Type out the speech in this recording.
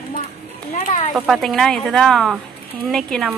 இப்போ பார்த்தீங்கன்னா இதுதான் இன்றைக்கி நம்ம.